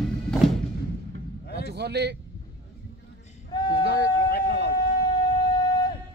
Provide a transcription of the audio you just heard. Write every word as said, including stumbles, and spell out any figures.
बाजू खोली।